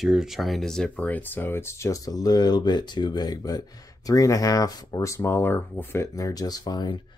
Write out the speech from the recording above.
You're trying to zipper it, so it's just a little bit too big, but 3.5 or smaller will fit in there just fine.